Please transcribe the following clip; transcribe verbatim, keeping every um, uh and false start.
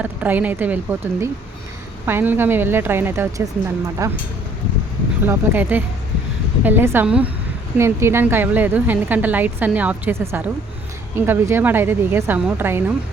Train అయితే వెళ్ళిపోతుంది. ఫైనల్గా మేము వెళ్ళే ట్రైన్ అయితే వచ్చేసింది అనమాట. లోపలికైతే వెళ్ళేసాము. నేను తీయడానికి అవ్వలేదు, ఎందుకంటే లైట్స్ అన్నీ ఆఫ్ చేసేసారు. ఇంకా విజయవాడ అయితే దిగేసాము ట్రైను.